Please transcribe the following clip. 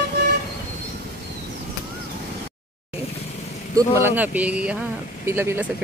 दूध मलंगा पिएगी यहाँ, पीला पीला से।